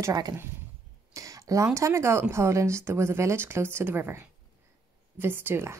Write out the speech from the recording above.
Dragon. A long time ago in Poland, there was a village close to the river, Vistula.